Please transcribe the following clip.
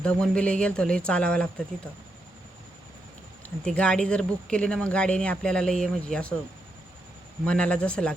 दमून बी लई गेलं, लई चालावं लागतं तिथं. आणि ती गाडी जर बुक केली ना, मग गाडीने आपल्याला लई म्हणजे असं मनाला जसं लागतं.